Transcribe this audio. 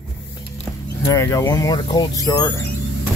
All right, I got one more to cold start.